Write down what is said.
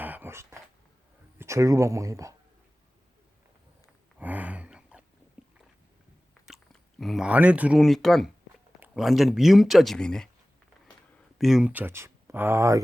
멋있다. 절구방망이 봐. 안에 들어오니까 완전 미음자 집이네. 미음자 집. 아,